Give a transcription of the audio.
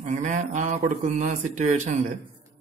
അങ്ങനെ ആ കൊടുക്കുന്ന സിറ്റുവേഷനിൽ